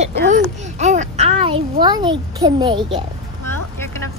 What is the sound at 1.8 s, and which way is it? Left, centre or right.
A child's voice, centre.